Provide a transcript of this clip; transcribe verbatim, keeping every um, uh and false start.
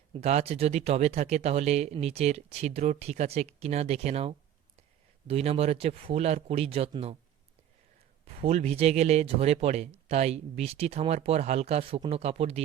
গাছ যদি টবে থাকে তাহলে নিচের ছিদ্র ঠিক আছে কিনা দেখে নাও। দুই নম্বর হচ্ছে ফুল আর কুড়ির যত্ন। ফুল ভিজে গেলে ঝরে পড়ে, তাই বৃষ্টি থামার পর হালকা শুকনো কাপড় দিয়ে।